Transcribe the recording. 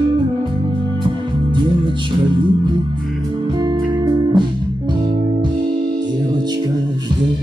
Девочка любит, девочка ждет.